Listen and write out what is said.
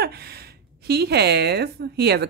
He has a